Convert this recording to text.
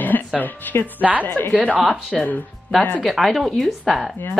So she gets to stay. that's A good option. That's a good, I don't use that. Yeah.